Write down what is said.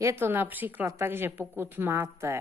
Je to například tak, že pokud máte